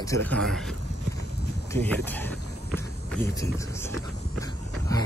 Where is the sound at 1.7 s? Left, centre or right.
Centre.